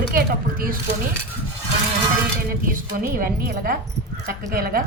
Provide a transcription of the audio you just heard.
దొరికేటప్పుడు తీసుకొని మనం ఎంత రేట్ అయినా తీసుకొని ఇవన్నీ ఇలాగా చక్కగా ఇలాగా.